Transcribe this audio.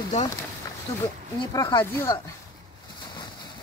Да, чтобы не проходила.